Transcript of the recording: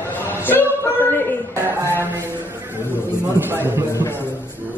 Super!